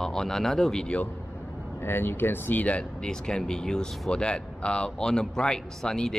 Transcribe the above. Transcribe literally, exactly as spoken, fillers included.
On another video, and you can see that this can be used for that. Uh, on a bright sunny day.